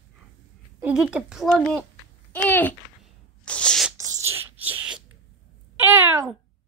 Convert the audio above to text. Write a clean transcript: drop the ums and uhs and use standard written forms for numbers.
You get to plug it in. Ow!